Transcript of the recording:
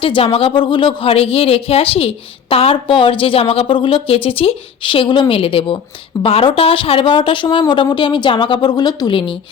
জামা কাপড়গুলো ঘরে গিয়ে রেখে আসি, তারপর যে জামা কাপড়গুলো কেচেছি সেগুলো মেলে দেবো। 12টা 12:30টার সময় মোটামুটি আমি জামা কাপড়গুলো তুলে নিই।